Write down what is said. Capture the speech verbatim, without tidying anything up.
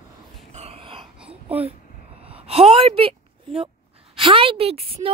Hi, big no. Hi, Big Snow.